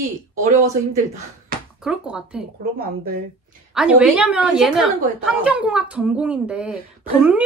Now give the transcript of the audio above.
어려워서 힘들다. 그럴 것 같아. 그러면 안 돼. 아니 법이 왜냐면 얘는 해석하는 거에 따라. 환경공학 전공인데 법률.